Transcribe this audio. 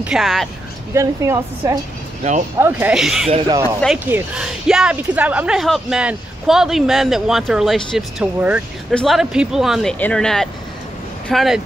Cat. You got anything else to say? No. Okay. You said it all. Thank you. Yeah, because I'm going to help men, quality men that want their relationships to work. There's a lot of people on the internet trying to